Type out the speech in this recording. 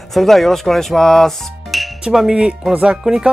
それではよろしくお願いします。一番右、このザックに関